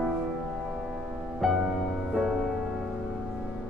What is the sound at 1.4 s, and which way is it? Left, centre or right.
Music, centre.